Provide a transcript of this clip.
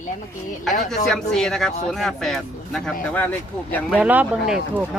แล้วเมื่อกี้ อันนี้คือเซียมซีนะครับ058นะครับ แต่ว่าเลขทูบยังไม่ เดี๋ยวรอเบิ่งเลขถูกเนาะ